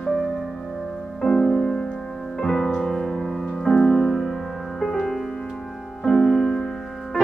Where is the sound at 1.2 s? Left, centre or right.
Centre.